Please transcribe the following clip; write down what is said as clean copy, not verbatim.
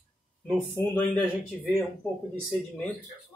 No fundo ainda a gente vê um pouco de sedimento.